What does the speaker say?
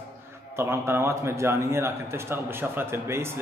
طبعا قنوات مجانية لكن تشتغل بشفرة ال PES.